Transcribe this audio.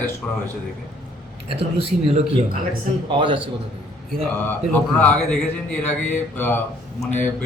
Arrest করা হয়েছে দেখে। এতগুলো সিম এলো কীভাবে? পাওয়া যাচ্ছে কোথা থেকে? এরা পেলো আপনারা আগে দেখেছেন যে এর আগে মানে।